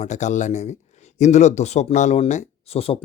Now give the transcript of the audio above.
కళలు అనేవి. ఇందులో దుస్వప్నాలు ఉన్నాయి, సుస్వప్నాలు.